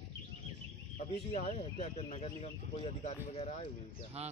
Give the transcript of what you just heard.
अभी भी आए हैं क्या, क्या नगर निगम से कोई अधिकारी वगैरह आए हुए हैं क्या? हाँ।